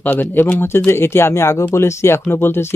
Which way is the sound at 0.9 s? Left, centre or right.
Left.